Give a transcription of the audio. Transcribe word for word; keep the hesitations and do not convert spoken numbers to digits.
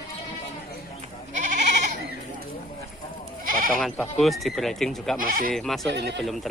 Potongan bagus, di breeding juga masih masuk, ini belum.